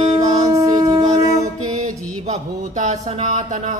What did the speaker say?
जीवांसि जीवलोके जीवभूता सनातनः।